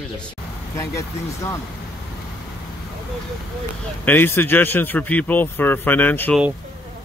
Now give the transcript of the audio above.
Can't get things done. Any suggestions for people for financial?